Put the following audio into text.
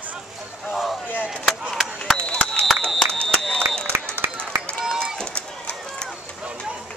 Oh, yeah, I think he is. Yeah.